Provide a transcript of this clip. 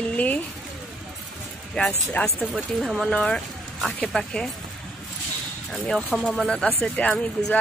দিল্লী ৰাষ্ট্ৰপতি ভৱনৰ আশে পাশে। আমি অসম ভৱনত আছোঁ এতিয়া। আমি গুজৰাট।